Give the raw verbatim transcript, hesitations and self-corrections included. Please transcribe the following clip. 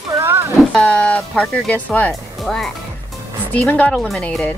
Uh, Parker, guess what? What? Steven got eliminated.